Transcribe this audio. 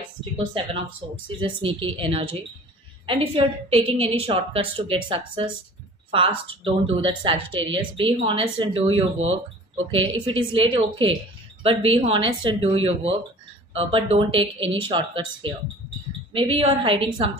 Because Seven of Swords is a sneaky energy. And if you're taking any shortcuts to get success fast, don't do that, Sagittarius. Be honest and do your work. Okay, if it is late, okay, but be honest and do your work. But don't take any shortcuts here. Maybe you are hiding something.